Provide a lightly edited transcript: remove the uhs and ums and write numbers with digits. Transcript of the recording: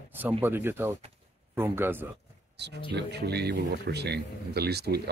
Somebody get out from Gaza. It's truly evil what we're seeing. And the least we